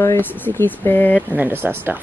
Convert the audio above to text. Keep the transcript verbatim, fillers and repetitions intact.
Ziggy's bed, and then just our stuff.